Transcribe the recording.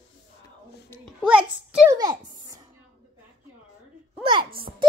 Let's do this. Let's do